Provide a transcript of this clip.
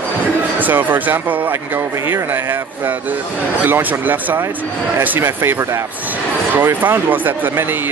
So for example, I can go over here and I have the launcher on the left side and I see my favorite apps. So what we found was that many